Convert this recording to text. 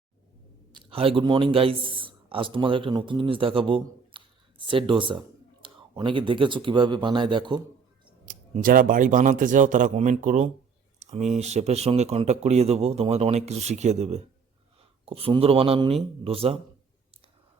Hi, good morning guys. আজ তোমাদের একটা নতুন জিনিস দেখাবো, সেট ধোসা। অনেকে দেখেছো কীভাবে বানায়, দেখো। যারা বাড়ি বানাতে চাও তারা কমেন্ট করো, আমি শেফের সঙ্গে কন্ট্যাক্ট করিয়ে দেবো, তোমাদের অনেক কিছু শিখিয়ে দেবে। খুব সুন্দর বানান উনি ধোসা।